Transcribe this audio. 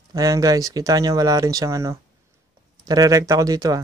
Ayan guys, kita nyo wala rin siyang ano. Direrekta ko dito ah.